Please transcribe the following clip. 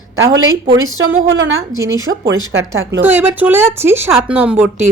তাহলেই পরিশ্রমও হলো না, জিনিসও পরিষ্কার থাকলো। তো এবার চলে যাচ্ছি 7 নম্বরটি।